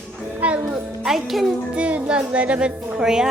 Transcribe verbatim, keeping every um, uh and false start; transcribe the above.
I, I can do a little bit Korea.